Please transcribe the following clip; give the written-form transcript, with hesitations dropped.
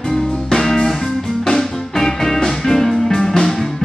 (no speech)